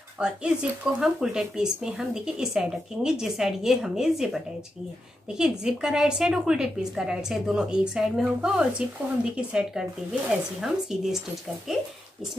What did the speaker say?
और इस जिप को हम क्विल्टेड पीस में हम देखिए इस साइड रखेंगे जिस साइड ये हमने जिप अटैच की है। देखिए जिप का राइट साइड और क्विल्टेड पीस का राइट साइड दोनों एक साइड में होगा। और जिप को हम देखिए सेट करते हुए ऐसे हम सीधे स्टिच करके इसमें।